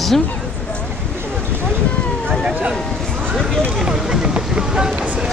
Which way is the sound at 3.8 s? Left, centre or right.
Centre.